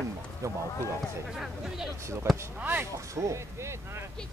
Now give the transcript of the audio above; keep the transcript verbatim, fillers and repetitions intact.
よんばん奥川選手、静岡エフシー。あ、そう。